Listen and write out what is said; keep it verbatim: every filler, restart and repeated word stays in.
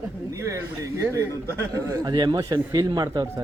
ನೀವೇ ಹೇಳ್ಬಿಡಿ ಹೆಂಗಿತ್ತು ಏನು ಅಂತ. ಅದು ಎಮೋಷನ್ ಫೀಲ್ ಮಾಡ್ತಾವ್ರು ಸರ್.